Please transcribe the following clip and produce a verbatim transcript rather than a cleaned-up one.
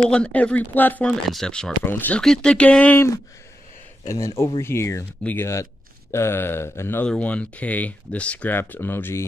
On every platform except smartphone. So get the game! And then over here, we got uh, another one, K, this scrapped emoji.